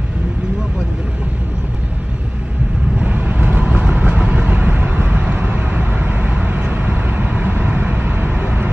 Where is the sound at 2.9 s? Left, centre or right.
Right.